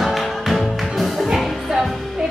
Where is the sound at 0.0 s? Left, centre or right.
Centre.